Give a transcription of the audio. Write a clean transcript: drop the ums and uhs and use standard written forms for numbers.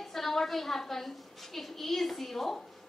So now what will happen? If E is 0,